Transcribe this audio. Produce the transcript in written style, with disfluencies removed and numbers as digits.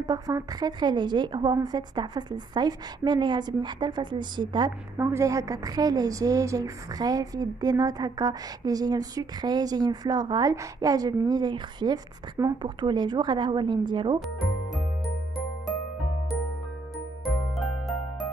Parfum très très léger، هو en fait تاع فصل الصيف، mais أنا يعجبني حتى الفصل الشتاء. Donc جاي هكا très léger، جاي frais، فيه des notes هكا اللي جايين sucrées، جايين floral، يعجبني، جاي خفيف، تستخدموه pour tous les jours. هذا هو اللي نديرو.